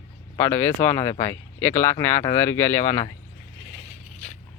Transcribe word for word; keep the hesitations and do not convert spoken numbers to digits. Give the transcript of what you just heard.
પાડો વેચવાના છે ભાઈ, એક લાખ ને આઠ હજાર રૂપિયા લેવાના છે.